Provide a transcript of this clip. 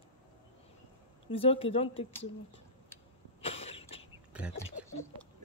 It's okay, don't take too much. Yeah, take.